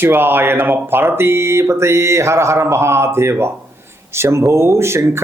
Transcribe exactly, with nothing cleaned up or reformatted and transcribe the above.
శివాయ నమ పార్వతీపతయే హర హర మహాదేవ శంభో శంకర.